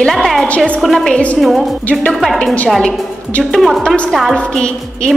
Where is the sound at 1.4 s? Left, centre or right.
Centre.